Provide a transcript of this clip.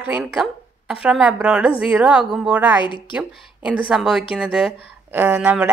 Income from abroad zero ആകുമ്പോഴായിരിക്കും എന്ത് സംഭവിക്കുന്നത്? നമ്മുടെ